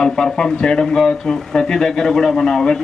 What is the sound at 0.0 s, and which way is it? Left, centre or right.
Speech, centre.